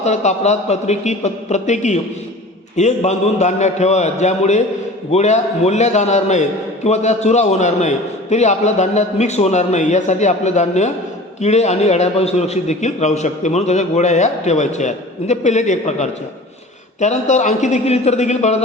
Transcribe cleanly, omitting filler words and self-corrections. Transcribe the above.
कापडात प्रत्येकी एक बांधून धान्यात ठेवाव्यात, ज्यामुळे गोळ्या मोडल्या जाणार नाहीत किंवा त्या चुरा होणार नाही, तरी आपल्या धान्यात मिक्स होणार नाही. यासाठी आपलं धान्य किडे आणि अळ्यापासून सुरक्षित देखील राहू शकते. म्हणून त्याच्या गोळ्या ह्या ठेवायच्या आहेत, म्हणजे पेलेट एक प्रकारच्या. त्यानंतर आणखी देखील इतर देखील.